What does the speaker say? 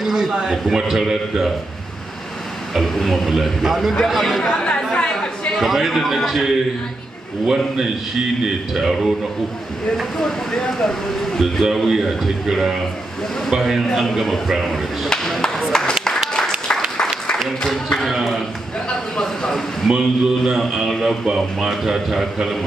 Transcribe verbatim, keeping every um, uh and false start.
Mu kuma tarar da al'umma mu lafiya. Kamar yadda na ce, wannan shine taro na uku da zawiya ta kira bayan an gama primaries. Yan kwantuna mun zo nan an raba mata takalma.